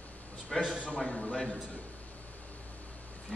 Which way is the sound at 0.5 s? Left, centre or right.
Centre.